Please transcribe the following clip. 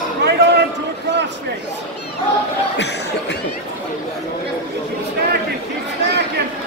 Right arm to a cross face. Keep stacking, keep stacking.